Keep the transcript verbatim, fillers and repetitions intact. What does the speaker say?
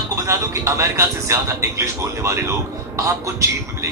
आपको बता दूं कि अमेरिका से ज्यादा इंग्लिश बोलने वाले लोग आपको चीन में मिलेंगे।